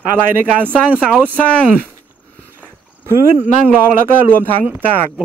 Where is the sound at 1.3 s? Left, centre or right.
Centre.